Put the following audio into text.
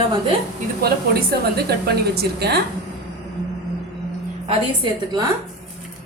வந்து இது போல் பொடிசாக வந்து கட் பண்ணி வச்சுருக்கேன், அதையும் சேர்த்துக்கலாம்.